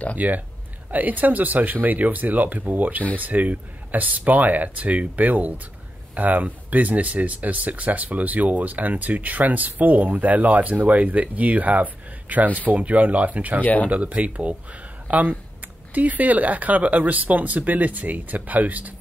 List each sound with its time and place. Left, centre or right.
0.2 s speech: right
13.6 s speech: left
13.8 s speech: right